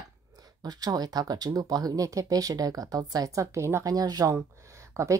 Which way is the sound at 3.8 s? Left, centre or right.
Right.